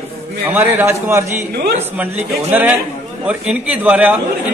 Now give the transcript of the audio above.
हमारे राजकुमार जी इस मंडली के ओनर हैं और इनके द्वारा।